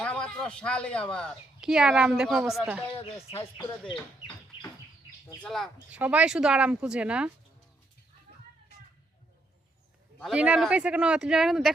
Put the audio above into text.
মাত্র শালি আমার। কি আরাম, দেখো অবস্থা। সাইজ করে দে। সবাই শুধু আরাম খুঁজে না। টিনা লুকাইছে কেন? টিনা কিন্তু।